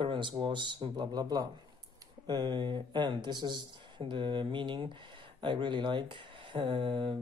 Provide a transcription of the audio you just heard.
Was blah blah blah. And this is the meaning I really like.